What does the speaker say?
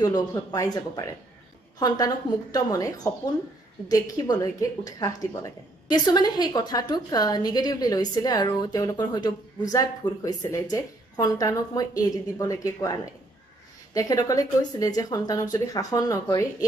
লোভ পাই যাব পাৰে। সন্তানক মুক্ত মনে সপোন দেখিবলৈকে উৎসাহ দিব লাগে। কিছুমানে সেই কথাটোক নিগেটিভলি লৈছিলে আৰু তেওঁলোকৰ হয়তো বুজাত ভুল হৈছিলে যে সন্তানক মই এৰি দিবলৈকে কোৱা নাই। তেখেতসকলে কৈছিলে যে সন্তানক যদি শাসন নকৰে।